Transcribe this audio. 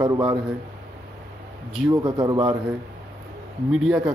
कारोबार है, जियो का कारोबार है, मीडिया का।